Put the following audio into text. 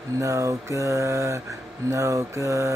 No good, no good.